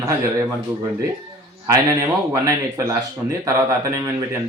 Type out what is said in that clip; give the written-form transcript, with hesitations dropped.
జర ఏమనుకోకండి. ఆయననేమో 1985 లాస్ట్ ఉంది. తర్వాత అతను ఏమని పెట్టి.